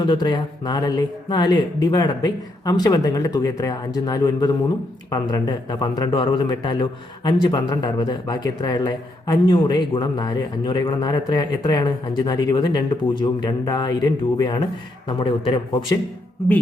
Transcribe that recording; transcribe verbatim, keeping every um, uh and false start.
എത്രയാ? നാലല്ലേ? നാല് divided by അംശബന്ധങ്ങളുടെ തുക എത്രയാ? അഞ്ച് നാല് ഒൻപത് മൂന്നും പന്ത്രണ്ട്. ദാ പന്ത്രണ്ടും അറുപതും വെട്ടാലോ. അഞ്ച് പന്ത്രണ്ട് അറുപത്. ബാക്കി എത്രയുള്ളത്? അഞ്ഞൂറ് ഗുണം നാല്. അഞ്ഞൂറ് ഗുണം നാല് എത്ര എത്രയാണ്? അഞ്ച് നാല് ഇരുപതും രണ്ട് പൂജ്യവും രണ്ടായിരം രൂപയാണ് നമ്മുടെ ഉത്തരം. Option B.